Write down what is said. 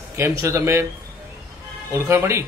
કેમ છો તમે? ઓળખાણ પડી?